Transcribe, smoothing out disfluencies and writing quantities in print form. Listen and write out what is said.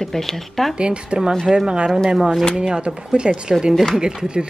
Байлаа л да. Энэ дэвтэр маань 2018 оны миний одоо бүхэл ажлууд энэ дээр ингээд төлөвлөгөө.